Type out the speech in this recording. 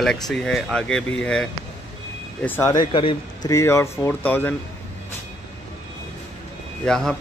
Galaxy है, आगे भी है, ये सारे करीब 3 और 4000। यहाँ।